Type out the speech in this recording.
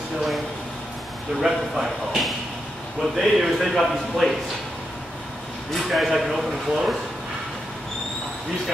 Distilling the rectifying column. What they do is they've got these plates. These guys I can open and close. These guys.